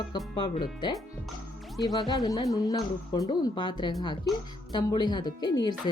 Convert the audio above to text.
ಕಪ್ಪಾಗ್ಬಿಡುತ್ತೆ. ಇವಾಗ ಅದನ್ನು ನುಣ್ಣಗೆ ರುಬ್ಕೊಂಡು ಒಂದು ಪಾತ್ರೆಗೆ ಹಾಕಿ ತಂಬುಳಿ ಹದಕ್ಕೆ ನೀರು.